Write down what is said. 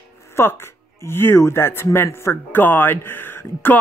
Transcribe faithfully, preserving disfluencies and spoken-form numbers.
Fuck you, that's meant for God. God.